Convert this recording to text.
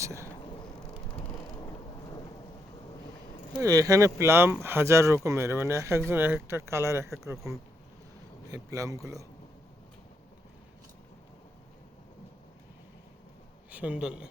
এখানে প্লাম হাজার রকমের, মানে এক একজন এক একটা কালার এক এক রকম। এই প্লামগুলো সুন্দর।